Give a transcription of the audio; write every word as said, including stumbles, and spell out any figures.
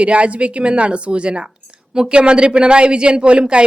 രാജിവെക്കുമെന്നാണ് സൂചന. മുഖ്യമന്ത്രി പിണറായി വിജയൻ പോലും.